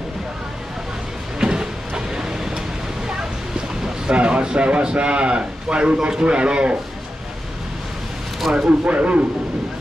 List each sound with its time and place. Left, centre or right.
1.4 s a sound: centre
4.1 s a man's voice: right
8.4 s speech: centre
8.6 s speech: right